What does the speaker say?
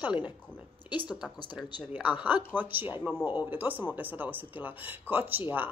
Nekome. Isto tako strelčevi. Aha, kočija imamo ovdje, to sam ovdje sada osjetila. Kočija.